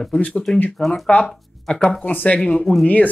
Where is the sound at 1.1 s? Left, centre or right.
Left.